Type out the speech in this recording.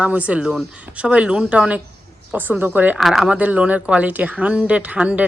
নাম হয়েছে লোন। সবাই লোনটা অনেক পছন্দ করে। আর আমাদের লোনের কোয়ালিটি 100।